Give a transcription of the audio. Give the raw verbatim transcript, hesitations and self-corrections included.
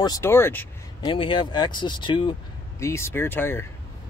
More storage, and we have access to the spare tire.